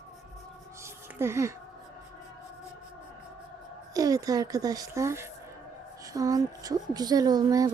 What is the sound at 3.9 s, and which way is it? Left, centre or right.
A woman's voice, centre.